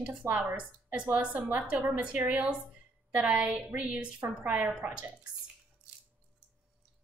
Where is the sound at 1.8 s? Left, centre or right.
Right.